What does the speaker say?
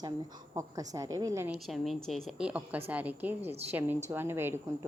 ఒక్కసారి వీళ్ళని క్షమించేసి, ఈ ఒక్కసారికి క్షమించు అని వేడుకుంటూ.